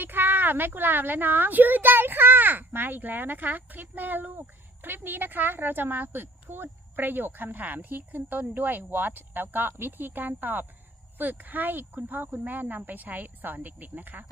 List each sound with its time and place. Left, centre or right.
0.0 s a woman's voice: right